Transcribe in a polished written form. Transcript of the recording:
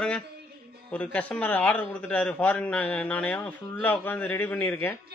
ஒரு customer order கொடுத்துட்டாரு, foreign நாணயம் ஃபுல்லாக உட்காந்து ரெடி பண்ணியிருக்கேன்.